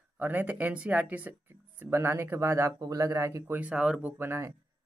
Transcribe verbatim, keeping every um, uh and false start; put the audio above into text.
और नहीं तो N C E R T से बनाने के बाद आपको लग रहा है कि कोई सा और बुक बनाए।